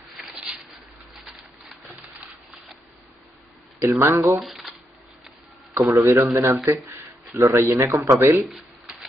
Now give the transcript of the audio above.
El mango, como lo vieron delante, lo rellené con papel.